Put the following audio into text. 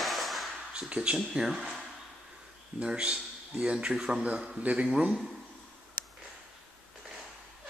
There's the kitchen here. And there's the entry from the living room.